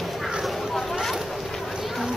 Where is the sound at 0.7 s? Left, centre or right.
Centre.